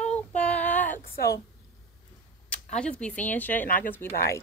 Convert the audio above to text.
Robux. So I just be seeing shit and I just be like,